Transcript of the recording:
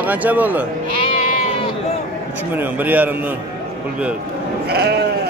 Qancha bo'ldi? 3 million, 1,5dan pul berdi.